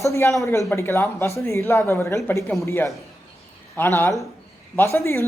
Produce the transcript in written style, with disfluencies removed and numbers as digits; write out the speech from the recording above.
வசதியானவர்கள் படிக்கலாம், வசதி இல்லாதவர்கள் படிக்க முடியாது. ஆனால் வசதி.